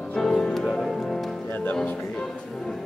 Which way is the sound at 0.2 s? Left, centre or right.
Centre.